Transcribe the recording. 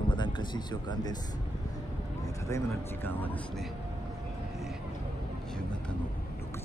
モダン化新商館です。ただいまの時間はですね、夕方の6時。